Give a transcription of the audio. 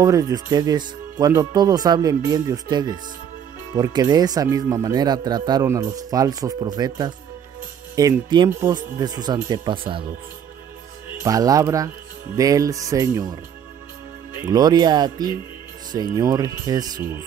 Pobres de ustedes cuando todos hablen bien de ustedes, porque de esa misma manera trataron a los falsos profetas en tiempos de sus antepasados. Palabra del Señor. Gloria a ti, Señor Jesús.